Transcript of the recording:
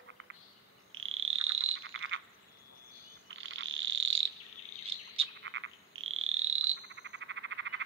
(no speech)